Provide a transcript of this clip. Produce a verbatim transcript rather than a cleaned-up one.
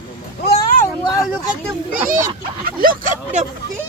Wow! Wow! Look at the feet! Look at the feet!